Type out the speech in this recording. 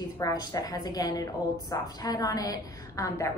Toothbrush that has, again, an old soft head on it that